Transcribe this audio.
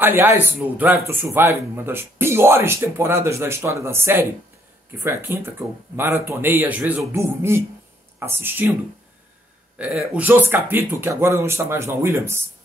Aliás, no Drive to Survive, uma das piores temporadas da história da série, que foi a quinta, que eu maratonei e às vezes eu dormi assistindo, o Jost Capito, que agora não está mais na Williams,